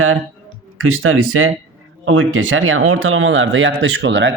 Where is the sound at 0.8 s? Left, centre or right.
Right.